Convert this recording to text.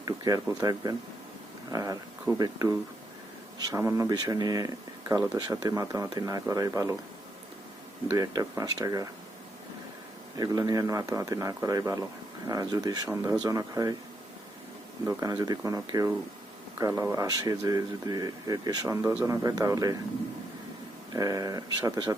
একটু কেয়ারফুল থাকবেন। আর খুব একটু সামান্য বিষয় নিয়ে কালোদের সাথে মাতামাতি না করাই ভালো। 2-1 টাকা 5 টাকা এগুলো নিয়ে মাতামাতি না করাই ভালো। আর যদি সন্দেহজনক হয়, দোকানে যদি কোনো কেউ কালো আসে যে যদি একে সন্দেহজনক হয়, তাহলে সাথে সাথে।